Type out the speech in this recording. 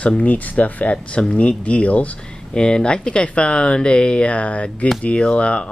Some neat stuff at some neat deals. And I think I found a good deal.